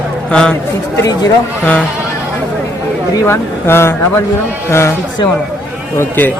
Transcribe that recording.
630 31 00 671. Okay.